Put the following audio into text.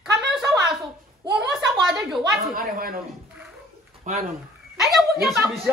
Kame nso wɔ so. Wo ho sɛ bɔɔde dwo, wate? Ade hwan no? Hwan no? Ɛnyɛ wo nua ba.